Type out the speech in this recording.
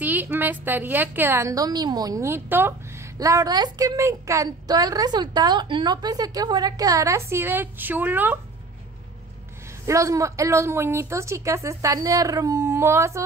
Sí me estaría quedando mi moñito. La verdad es que me encantó el resultado. No pensé que fuera a quedar así de chulo. Los moñitos, chicas, están hermosos.